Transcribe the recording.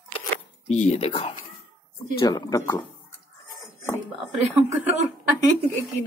ये देखो, चलो रखो। अरे बाप रे, हम करोड़ आएंगे कि।